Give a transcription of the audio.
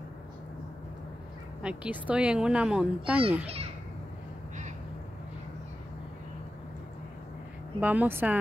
Aquí estoy en una montaña. Vamos a